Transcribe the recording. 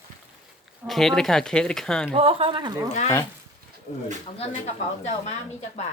เค้กด้วยค่ะ เค้กด้วยค่ะเนี่ย โอ้ เข้ามาหาหมอ ฮะ เอาเงินในกระเป๋าเจ้ามา มีจักบาท